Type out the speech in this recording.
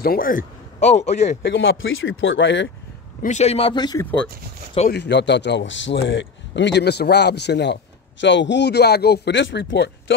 Don't worry. Oh yeah, here go my police report right here. Let me show you my police report. Told you, y'all thought y'all was slick. Let me get Mr. Robinson out. So who do I go for this report?